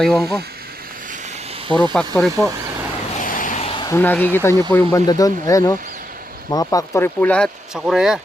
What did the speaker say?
Tayuan ko. Puro factory po. Kung nakikita nyo po yung banda doon, ayan oh. Mga factory po lahat sa Korea.